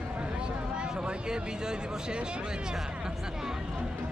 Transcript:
সবাইকে বিজয় দিবসের শুভেচ্ছা।